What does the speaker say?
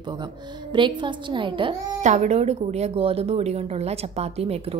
പോകാം. ബ്രേക്ക്ഫാസ്റ്റിനായിട്ട് തവിടോട് കൂടിയ ഗോതമ്പ് പൊടി കൊണ്ടുള്ള ചപ്പാത്തിയും എഗ്.